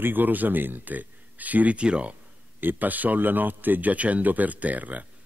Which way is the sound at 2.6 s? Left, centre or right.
Right.